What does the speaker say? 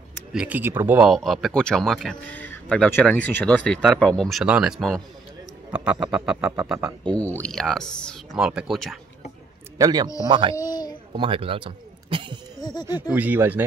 Je Kiki proboval pekoče omake, tako da včeraj nisem še dosti tarpal, bom še danes malo. Pa, pa, pa, pa, pa, pa, pa, pa, pa. Jas, malo pekoče. Ja, Liam, pomahaj. Pomahaj gledalcem. Uživaš, ne?